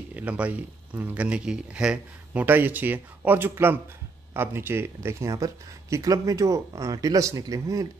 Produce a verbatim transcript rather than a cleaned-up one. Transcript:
लंबाई गन्ने की है, मोटाई अच्छी है। और जो क्लम्प आप नीचे देखें यहाँ पर कि क्लम्प में जो टिलस निकले हुए हैं।